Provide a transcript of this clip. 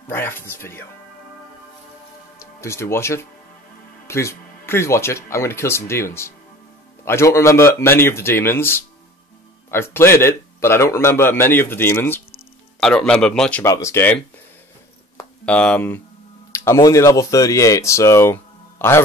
Right after this video. Please do watch it. Please, please watch it. I'm going to kill some demons. I don't remember many of the demons. I've played it, but I don't remember many of the demons. I don't remember much about this game. I'm only level 38, so I have